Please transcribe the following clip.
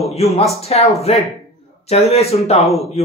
You must have read, చదివేసి ఉంటావు. You